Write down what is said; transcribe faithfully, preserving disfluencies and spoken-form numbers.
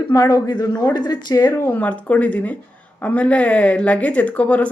ಮಾಡೋಗಿದ್ರು. ನೋಡಿದರೆ ಚೇರು ಮರ್ತ್ಕೊಂಡಿದ್ದೀನಿ. ಆಮೇಲೆ ಲಗೇಜ್ ಎತ್ಕೊಬರೋ.